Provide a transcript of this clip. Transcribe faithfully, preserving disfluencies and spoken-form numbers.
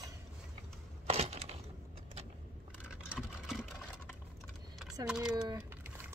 Some new.